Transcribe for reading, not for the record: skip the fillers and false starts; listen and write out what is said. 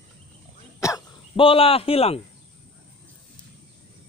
Bola hilang.